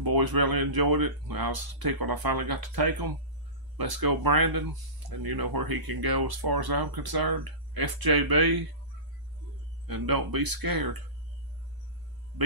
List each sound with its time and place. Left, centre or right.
0.0 s speech: right
9.8 s speech: right